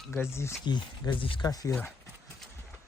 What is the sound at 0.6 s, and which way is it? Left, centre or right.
Speech, left.